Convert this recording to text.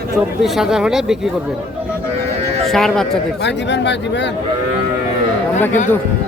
24,000 হলে বিক্রি করবেন। ষাঁড় বাচ্চা দেখছি। ভাই দিবেন, ভাই দিবেন। আমরা কিন্তু।